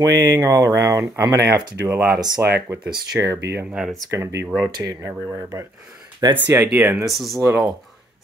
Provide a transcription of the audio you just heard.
Swing all around. I'm going to have to do a lot of slack with this chair, being that it's going to be rotating everywhere, but that's the idea. And this is a little